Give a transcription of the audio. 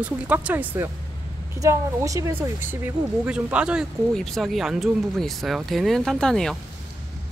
속이 꽉 차 있어요. 기장은 50에서 60이고 목이 좀 빠져있고 잎사귀 안 좋은 부분이 있어요. 대는 탄탄해요.